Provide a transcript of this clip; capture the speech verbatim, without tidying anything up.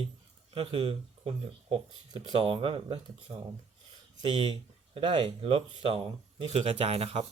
ก็คือคูณหกสิบสองก็ได้สิบสอง สี่ก็ได้ลบสองนี่คือกระจายนะครับ